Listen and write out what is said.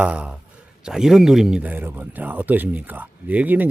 자, 이런 돌입니다, 여러분. 자, 어떠십니까? 여기는.